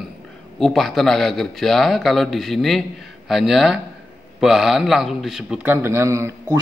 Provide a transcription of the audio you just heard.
Upah tenaga kerja, kalau di sini hanya bahan langsung disebutkan dengan.